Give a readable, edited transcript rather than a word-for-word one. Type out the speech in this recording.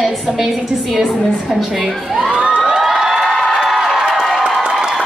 It's amazing to see this in this country.